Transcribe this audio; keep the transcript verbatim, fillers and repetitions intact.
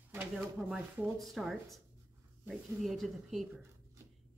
Right there where my fold starts, right to the edge of the paper.